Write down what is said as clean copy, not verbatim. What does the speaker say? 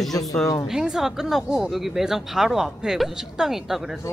주셨어요. 행사가 끝나고 여기 매장 바로 앞에 무슨 식당이 있다 그래서.